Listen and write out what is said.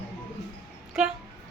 का?